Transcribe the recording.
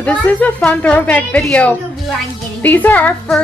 This is a fun throwback video. These are our